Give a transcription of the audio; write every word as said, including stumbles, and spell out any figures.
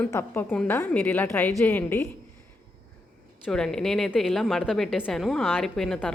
తప్పకుండా మీరు ఇలా ట్రై చేయండి. చూడండి, నేనైతే ఇలా మడత పెట్టేశాను. ఆరిపోయిన తర్వాత.